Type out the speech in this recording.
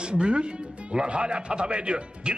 Bir. Ulan hala tatava ediyor. Gir.